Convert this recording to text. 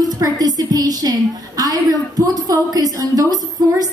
Participation. I will put focus on those four.